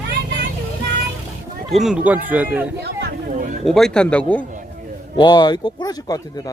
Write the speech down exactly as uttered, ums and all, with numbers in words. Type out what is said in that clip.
돈은 누구한테 줘야 돼? 오바이트 한다고? 와, 이거 꼬꾸라질 것 같은데, 나.